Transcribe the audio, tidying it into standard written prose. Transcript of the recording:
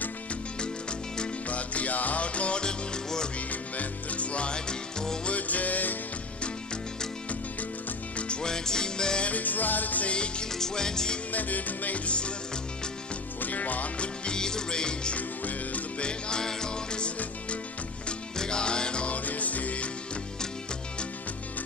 But the outlaw didn't worry, men that tried before were dead. 20 men had tried to take and 20 men had made a slip. 21 would be the ranger with the big iron on his hip, big iron on his hip.